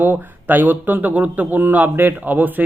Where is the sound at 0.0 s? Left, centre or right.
Right.